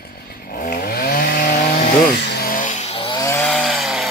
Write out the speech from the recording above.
Dur.